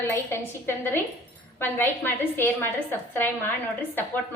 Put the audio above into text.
Like ಅನ್ಸಿತ್ತಂದ್ರಿ ಒಂದು like ಮಾಡ್ರಿ, share ಮಾಡ್ರಿ, ಸಬ್ಸ್ಕ್ರೈಬ್ ಮಾಡಿ ನೋಡ್ರಿ, ಸಪೋರ್ಟ್.